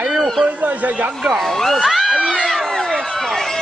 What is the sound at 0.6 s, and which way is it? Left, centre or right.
Speech, right.